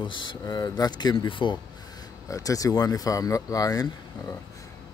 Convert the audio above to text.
That came before 31, if I'm not lying.